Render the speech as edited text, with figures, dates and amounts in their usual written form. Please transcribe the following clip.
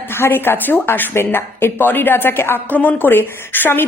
ধারে কাছেও আসবেন না। এরপরই রাজাকে আক্রমণ করে স্বামী।